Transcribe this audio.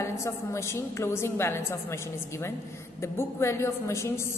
Balance of machine, closing balance of machine is given. The book value of machines.